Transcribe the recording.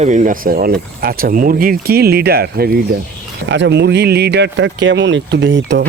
আছে অনেক। আচ্ছা, মুরগির কি লিডার? হ্যাঁ, লিডার। আচ্ছা, মুরগির লিডারটা কেমন একটু দেখি তো।